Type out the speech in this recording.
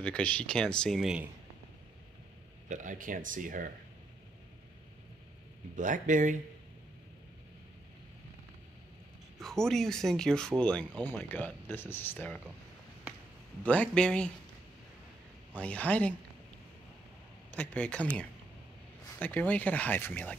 Because she can't see me, that I can't see her. Blackberry. Who do you think you're fooling? Oh my god, this is hysterical. Blackberry, why are you hiding? Blackberry, come here. Blackberry, why you gotta hide from me like